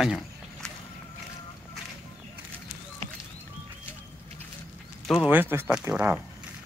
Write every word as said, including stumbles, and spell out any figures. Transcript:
Año. Todo esto está quebrado.